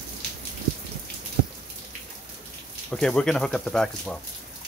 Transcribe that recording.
Okay, we're going to hook up the back as well.